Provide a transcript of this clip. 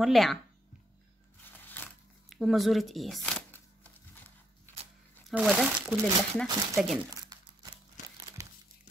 ولاعة ومازورة قياس. هو ده كل اللي إحنا محتاجينه.